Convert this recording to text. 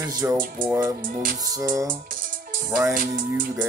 It's your boy Musa, bringing you that.